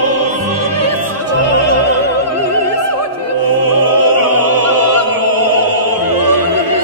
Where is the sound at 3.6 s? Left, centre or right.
Right.